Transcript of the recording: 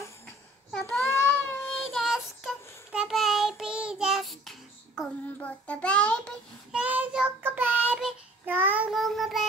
The baby desk, the baby desk, combo the baby, the baby, the baby.